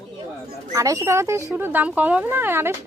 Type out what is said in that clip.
250 টাকা থেকে শুরু, দাম কম হবে না? 250।